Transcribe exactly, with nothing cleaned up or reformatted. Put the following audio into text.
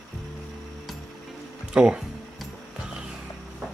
Oh.